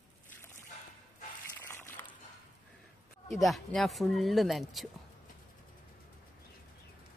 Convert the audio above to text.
ഇതാ ഞാൻ ഫുള്ള് നനച്ചു.